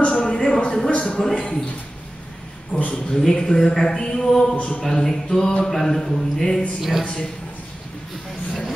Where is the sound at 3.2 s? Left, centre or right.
Centre.